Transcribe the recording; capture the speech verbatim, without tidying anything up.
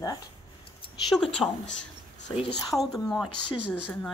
That. Sugar tongs. So you just hold them like scissors and they